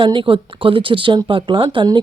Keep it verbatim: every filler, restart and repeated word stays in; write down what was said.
தண்ணி கொ கொதிச்சிருச்சான்னு பார்க்கலாம். தண்ணி.